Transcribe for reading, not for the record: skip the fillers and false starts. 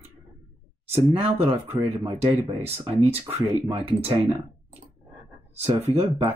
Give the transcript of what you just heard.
So now that I've created my database, I need to create my container. So if we go back